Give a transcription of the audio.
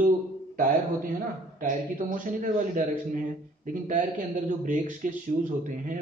Tyre होते हैं ना, टायर की तो मोशन इधर वाली डायरेक्शन में है, लेकिन टायर के अंदर जो ब्रेक्स के शूज होते हैं।